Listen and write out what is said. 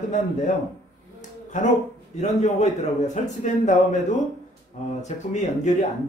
끝났는데요. 간혹 이런 경우가 있더라고요. 설치된 다음에도 제품이 연결이 안